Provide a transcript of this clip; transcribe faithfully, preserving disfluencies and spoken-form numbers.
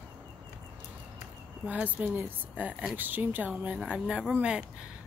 My husband is a, an extreme gentleman. I've never met